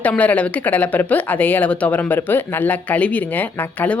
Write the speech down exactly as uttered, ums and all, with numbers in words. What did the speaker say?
Tumbler அளவுக்கு கடலைப்பருப்பு, அதே அளவு துவரம் பருப்பு நல்லா கழுவிடுங்க. நான் கழுவ.